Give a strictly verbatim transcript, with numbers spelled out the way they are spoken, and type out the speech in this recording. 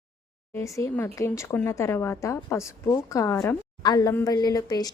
వేసి మగ్గించుకున్న తర్వాత పసుపు, కారం, అల్లం వెల్లుల్లి పేస్ట్.